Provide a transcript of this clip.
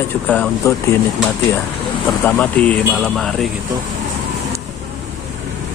Juga untuk dinikmati ya, terutama di malam hari gitu.